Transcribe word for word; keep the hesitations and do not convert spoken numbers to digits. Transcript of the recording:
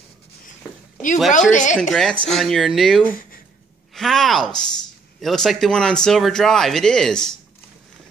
You Fletcher's, wrote it. Congrats on your new house. It looks like the one on Silver Drive. It is.